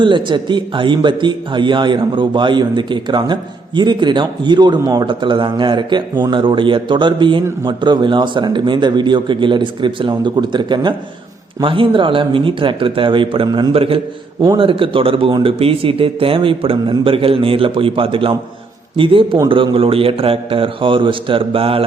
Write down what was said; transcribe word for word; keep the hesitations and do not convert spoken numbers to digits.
லட்சத்தி ஐம்பத்தி ஐயாயிரம் ரூபாய் வந்து கேட்குறாங்க. இருக்கிற இடம் ஈரோடு மாவட்டத்தில் தாங்க இருக்குது. ஓனருடைய தொடர்பு எண் மற்றும் விலாசம் ரெண்டுமே இந்த வீடியோக்கு கீழே டிஸ்கிரிப்ஷனில் வந்து கொடுத்துருக்கேங்க. மஹேந்திரால மினி டிராக்டர் தேவைப்படும் நண்பர்கள் ஓனருக்கு தொடர்பு கொண்டு பேசிட்டு, தேவைப்படும் நண்பர்கள் நேரில் போய் பார்த்துக்கலாம். இதே போன்று உங்களுடைய டிராக்டர், ஹார்வெஸ்டர், பேல.